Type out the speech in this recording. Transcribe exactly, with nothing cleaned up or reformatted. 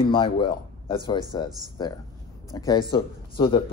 My will. That's what he says there. Okay, so, so the